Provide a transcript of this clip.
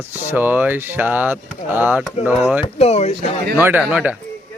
6 7 8 9 9টা 9টা।